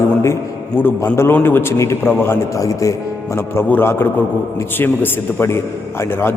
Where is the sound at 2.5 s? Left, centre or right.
Left.